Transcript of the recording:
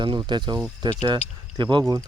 त्याच्या ते बघून.